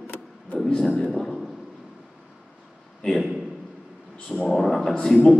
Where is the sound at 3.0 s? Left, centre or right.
Centre.